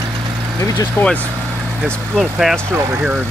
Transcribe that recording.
Maybe just go a little faster over here.